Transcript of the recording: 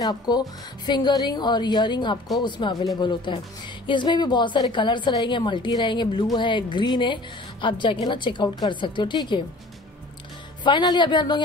आपको फिंगरिंग और इयरिंग आपको उसमें अवेलेबल होता है। इसमें भी बहुत सारे कलर्स रहेंगे, मल्टी रहेंगे, ब्लू है, ग्रीन है, आप जाके ना चेकआउट कर सकते हो, ठीक है। फाइनली अभी हम लोग।